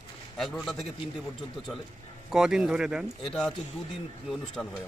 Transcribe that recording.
11টা থেকে 3টে পর্যন্ত চলে। কদিন ধরে দেন? এটা হচ্ছে দুদিন অনুষ্ঠান হয়।